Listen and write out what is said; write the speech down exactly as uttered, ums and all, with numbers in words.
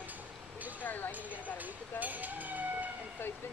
We just started riding him again about a week ago, and so he's been.